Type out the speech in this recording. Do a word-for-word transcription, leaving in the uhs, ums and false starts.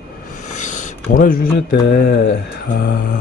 보내주실 때, 아,